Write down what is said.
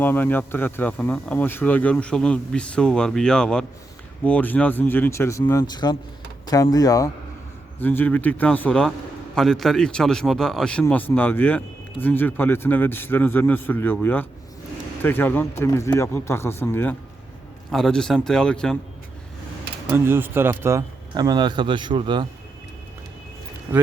Tamamen yaptık etrafını ama şurada görmüş olduğunuz bir sıvı var, bir yağ var. Bu orijinal zincirin içerisinden çıkan kendi yağı. Zincir bittikten sonra paletler ilk çalışmada aşınmasınlar diye zincir paletine ve dişlilerin üzerine sürülüyor bu yağ. Tekrardan temizliği yapılıp takılsın diye. Aracı semteye alırken önce üst tarafta, hemen arkada şurada.